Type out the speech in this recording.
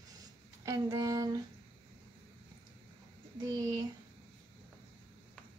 And then the